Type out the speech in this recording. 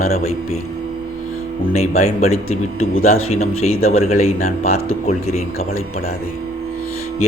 வைப்பேன். உன்னை பயன்படுத்திவிட்டு உதாசீனம் செய்தவர்களை நான் பார்த்து கொள்கிறேன், கவலைப்படாதே.